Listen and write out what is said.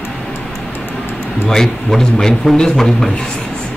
Why? What is mindfulness? What is mindlessness?